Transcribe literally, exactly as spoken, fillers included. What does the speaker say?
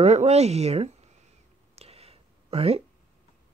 Right, right here, right?